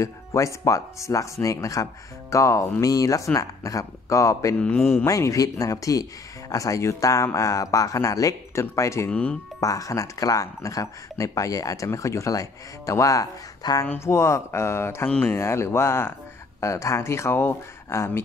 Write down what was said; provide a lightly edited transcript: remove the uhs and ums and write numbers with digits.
White Spot Slug Snake นะครับก็มีลักษณะนะครับก็เป็นงูไม่มีพิษนะครับที่อาศัยอยู่ตามป่าขนาดเล็กจนไปถึงป่าขนาดกลางนะครับในป่าใหญ่อาจจะไม่ค่อยอยู่เท่าไหร่แต่ว่าทางพวกทางเหนือหรือว่า ทางที่เขา มี